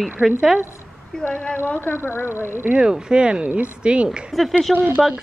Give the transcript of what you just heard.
Princess? Like, I woke up early. Ew, Finn, you stink. It's officially bug